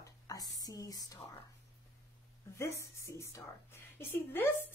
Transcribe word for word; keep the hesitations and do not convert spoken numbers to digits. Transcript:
A sea star. This sea star. You see, this